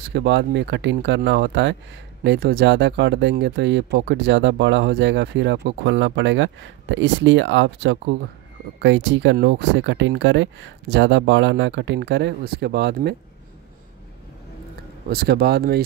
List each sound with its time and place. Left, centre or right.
0.1 s speech: right
15.0 s speech: right